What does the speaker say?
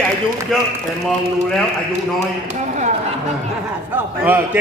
อายุเยอะแต่มองดูแล้วอายุน้อย เออ